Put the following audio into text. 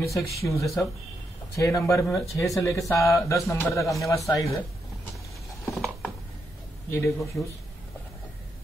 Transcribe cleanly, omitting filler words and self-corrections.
Unisex shoes है सब। 6 number में, 6 से लेकर 10 नंबर तक अपने पास साइज है। ये देखो शूज़।